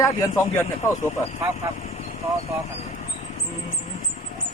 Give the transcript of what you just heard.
ยะเดือน2 เดือนเนี่ยเข้าศพอ่ะ ครับครับต่อกันเลย อืม